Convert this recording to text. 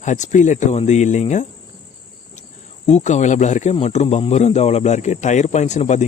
HP letter வந்து இல்லைங்க. ஊக்கு அவைலபிளாக இருக்குது மற்றும் பம்பர் வந்து அவைலபிளாக இருக்குது. டயர் பாயிண்ட்ஸ்னு பார்த்தீங்கன்னா.